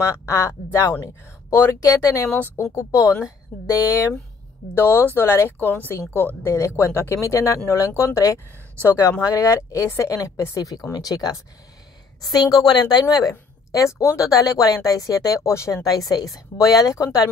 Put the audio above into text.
A Downy, porque tenemos un cupón de $2.05 de descuento. Aquí en mi tienda no lo encontré, so que vamos a agregar ese en específico, mis chicas. $5.49. Es un total de $47.86. Voy a descontar.